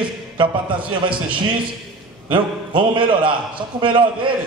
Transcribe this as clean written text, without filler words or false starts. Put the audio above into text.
capatazia vai ser X, entendeu? Vamos melhorar. Só que o melhor dele.